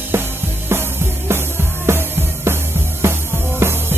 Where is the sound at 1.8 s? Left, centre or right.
Right.